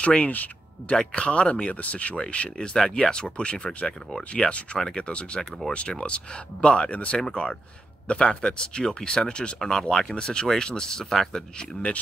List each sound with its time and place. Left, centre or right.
0.0 s speech: left
1.1 s speech: left
2.5 s speech: centre
11.3 s speech: left